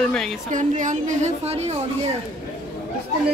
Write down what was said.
10 रियाल में है सारी। और ये इसको।